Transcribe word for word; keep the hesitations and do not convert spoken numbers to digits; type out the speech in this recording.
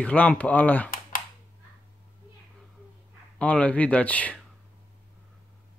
Lamp, ale ale widać.